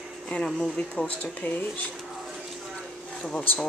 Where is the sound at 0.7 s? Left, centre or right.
Left.